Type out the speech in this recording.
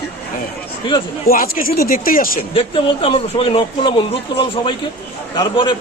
ঠিক আছে। ও আজকে শুধু দেখতেই আসছেন? দেখতে বলতে আমরা সবাইকে নক করলাম, অনুরোধ করলাম সবাইকে। তারপরে।